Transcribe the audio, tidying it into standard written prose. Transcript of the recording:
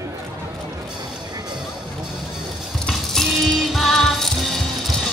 今。